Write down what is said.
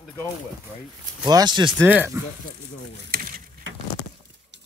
To go with, right? Well, that's just it. You got something to go with.